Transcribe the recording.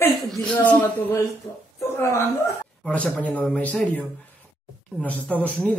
Este tío grababa todo esto. Estás grabando? Ahora xa poñéndome máis serio, nos Estados Unidos.